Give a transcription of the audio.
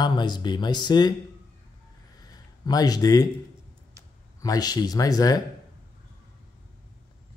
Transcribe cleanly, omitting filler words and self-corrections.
Mais B mais C, mais D, mais X mais E.